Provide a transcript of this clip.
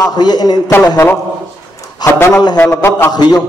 Akhriyo in inta la helo, haddana la helo dad akhriyo.